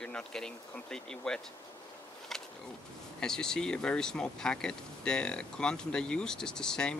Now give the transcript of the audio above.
You're not getting completely wet. So, as you see, a very small packet. The Quantum they used is the same.